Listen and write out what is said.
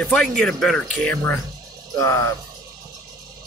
If I can get a better camera,